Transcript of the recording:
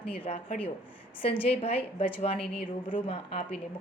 રાખડીઓ સંજયભાઈ બચવાનીની રૂબરૂમાં આપીને.